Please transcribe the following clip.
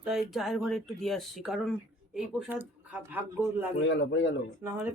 তাই জায়ের ঘরে একটু দিয়ে আসছি, কারণ এই প্রসাদ ভাগ্য লাগে, পড়ে গেল, পড়ে গেল। না হলে।